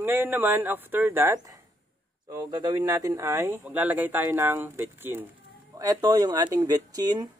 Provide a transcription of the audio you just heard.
Ngayon naman, after that, so gagawin natin ay maglalagay tayo ng vetsin. Ito yung ating vetsin.